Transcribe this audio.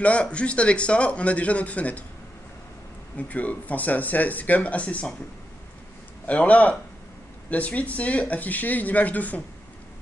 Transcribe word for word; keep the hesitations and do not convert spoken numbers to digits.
Là, juste avec ça, on a déjà notre fenêtre. Donc, euh, enfin, c'est quand même assez simple. Alors là, la suite, c'est afficher une image de fond.